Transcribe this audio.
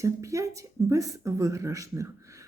5 безвиграшних.